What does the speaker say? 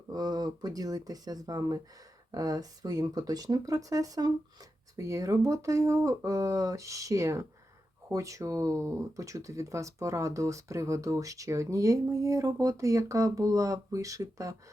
Поділитися з вами своїм поточним процесом, своєю роботою. Ще хочу почути від вас пораду з приводу ще однієї моєї роботи, яка була вишита.